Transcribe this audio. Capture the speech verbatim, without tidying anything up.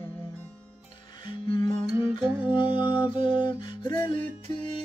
මං ගාව රැලි.